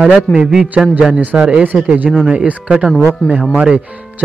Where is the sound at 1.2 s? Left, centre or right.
Right.